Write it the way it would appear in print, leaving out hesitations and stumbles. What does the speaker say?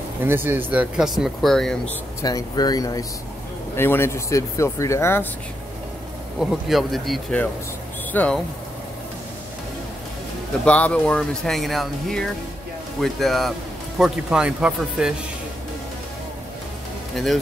And this is the Custom Aquariums tank, very nice. Anyone interested, feel free to ask. We'll hook you up with the details. So, the bobbit worm is hanging out in here with the porcupine pufferfish. And those